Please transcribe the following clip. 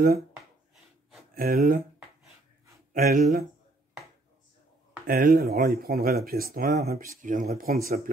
L, L, L. Alors là, il prendrait la pièce noire, hein, puisqu'il viendrait prendre sa place.